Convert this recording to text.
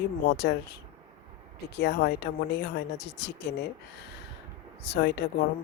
মজার টিকিয়া হয়, এটা মনেই হয় না যে চিকেনের। সো এটা গরম।